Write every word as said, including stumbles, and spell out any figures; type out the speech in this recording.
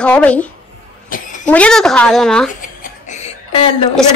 दिखाओ भाई, मुझे तो दिखा दो ना। हेलो।